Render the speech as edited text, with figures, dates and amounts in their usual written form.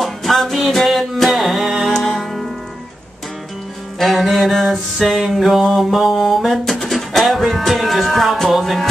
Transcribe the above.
I mean it, man. And in a single moment, everything just crumbles and